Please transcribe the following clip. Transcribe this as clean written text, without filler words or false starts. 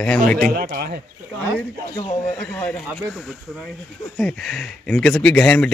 है मीटिंग। अबे तो कुछ नहीं। इनके सबकी गहन मीटिंग।